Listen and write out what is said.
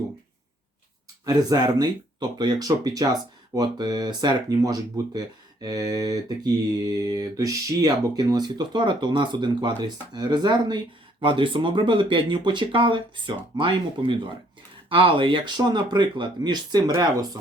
Резервний, тобто, якщо під час серпні можуть бути такі дощі або кинулась фітофтора, то у нас один квадріс резервний, квадрісом обробили, 5 днів почекали, все, маємо помідори. Але якщо, наприклад, між цим ревусом